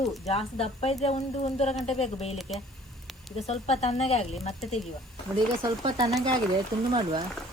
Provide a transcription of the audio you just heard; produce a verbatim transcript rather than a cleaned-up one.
ಜಾಸ್ತಿ ದಪ್ಪ ಇದ್ರೆ ಒಂದು ಒಂದೂವರೆ ಗಂಟೆ ಬೇಕು ಬೇಯಲಿಕ್ಕೆ. ಈಗ ಸ್ವಲ್ಪ ತಣ್ಣಗೆ ಆಗಲಿ, ಮತ್ತೆ ತೆಗೆಯುವ. ನೋಡಿ, ಈಗ ಸ್ವಲ್ಪ ತಣ್ಣಗೆ ಆಗಿದೆ, ತುಂಡು ಮಾಡುವ.